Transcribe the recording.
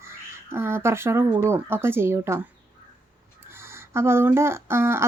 Pressure കൂടുകയും ഒക്കെ ചെയ്യും കേട്ടോ. അപ്പോൾ അതുകൊണ്ട്.